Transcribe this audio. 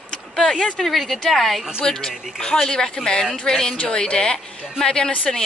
But yeah, it's been a really good day. Would really good. Highly recommend. Yeah, really enjoyed it. Definitely. Maybe on a sunny